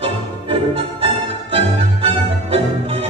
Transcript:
(no speech)